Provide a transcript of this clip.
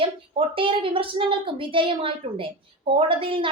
ഒട്ടേറെ വിമർശനങ്ങൾക്കും വിധേയമായിട്ടുണ്ട്. കോടതിയിൽ.